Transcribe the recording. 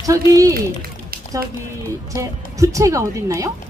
저기 제 부채가 어딨나요?